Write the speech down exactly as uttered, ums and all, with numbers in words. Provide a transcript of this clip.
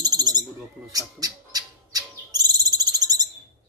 dua ribu dua puluh satu.